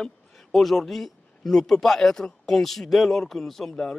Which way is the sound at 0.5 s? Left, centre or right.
Centre.